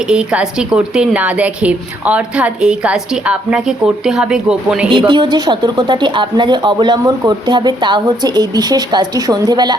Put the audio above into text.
এই কাজটি করতে না দেখে, অর্থাৎ এই কাজটি আপনাকে করতে হবে গোপনে। দ্বিতীয় যে সতর্কতাটি আপনাদের অবলম্বন করতে হবে তা হচ্ছে এই বিশেষ কাজটি সন্ধেবেলা।